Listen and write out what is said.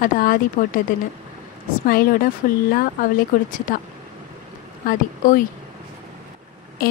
அது ஆதி போட்டதுன்னு. ஸ்மைலோட ஃபுல்லாக அவளே குடிச்சிட்டா. ஆதி, ஓய்.